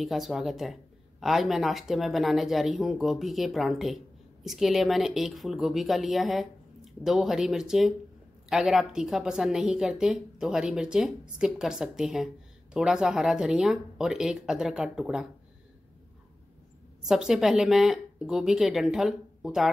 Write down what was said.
का स्वागत है। आज मैं नाश्ते में बनाने जा रही हूँ गोभी के परांठे। इसके लिए मैंने एक फूल गोभी का लिया है, 2 हरी मिर्चें। अगर आप तीखा पसंद नहीं करते तो हरी मिर्चें स्किप कर सकते हैं। थोड़ा सा हरा धनिया और एक अदरक का टुकड़ा। सबसे पहले मैं गोभी के डंठल उतार।